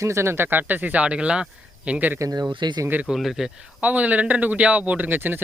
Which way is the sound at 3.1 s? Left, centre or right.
Centre.